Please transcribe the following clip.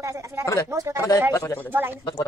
Nose.